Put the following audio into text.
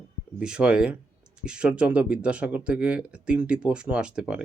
বিষয়ে ঈশ্বরচন্দ্র বিদ্যাসাগর থেকে তিনটি প্রশ্ন আসতে পারে।